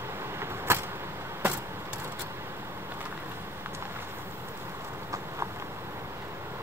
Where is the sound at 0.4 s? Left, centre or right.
Right.